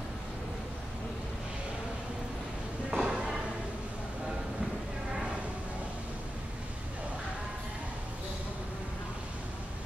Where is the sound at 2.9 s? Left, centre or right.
Right.